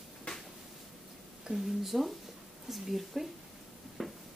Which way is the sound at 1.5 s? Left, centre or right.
Centre.